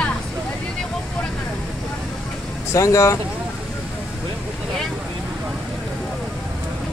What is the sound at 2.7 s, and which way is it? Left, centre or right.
Speech, left.